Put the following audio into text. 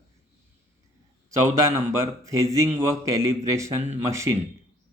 14 number, phasing व calibration machine.